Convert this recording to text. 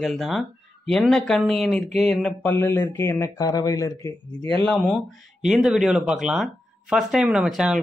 தான். என்ன கண்ணு ஏன் இருக்குது, என்ன பல்லில் இருக்குது, என்ன கறவையில் இருக்குது, இது எல்லாமும் இந்த வீடியோவில் பார்க்கலாம். ஃபஸ்ட் டைம் நம்ம சேனல்.